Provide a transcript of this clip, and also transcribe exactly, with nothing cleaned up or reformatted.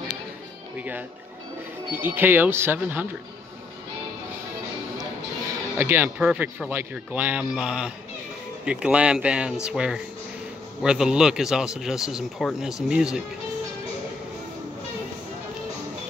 We got the E K O seven hundred. Again, perfect for like your glam, uh, your glam bands where, where the look is also just as important as the music.